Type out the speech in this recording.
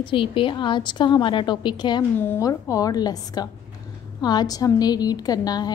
3 पे आज का हमारा टॉपिक है मोर और लेस का। आज हमने रीड करना है।